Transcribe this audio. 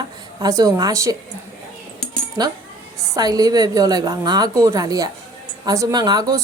အဲဆို58နော် size လေးပဲပြောလိုက်ပါ။59ဒါလေးကအဲဆိုမှ59။